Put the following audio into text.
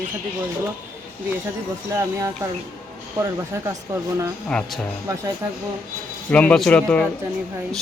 বিয়ে শাদী বসবো, বিয়ে শাদী বসলে আমি আর পরের বাসায় কাজ করব না। আচ্ছা। বাসায় থাকবো। লম্বা চূড়া তো কাজ জানি ভাই।